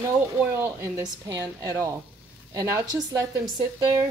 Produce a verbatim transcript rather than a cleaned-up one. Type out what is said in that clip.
No oil in this pan at all. And I'll just let them sit there.